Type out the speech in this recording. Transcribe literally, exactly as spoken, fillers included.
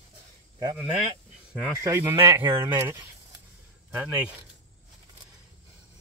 Got my mat. And I'll show you my mat here in a minute. Let me.